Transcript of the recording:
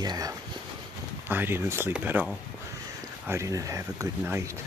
Yeah, I didn't sleep at all. I didn't have a good night.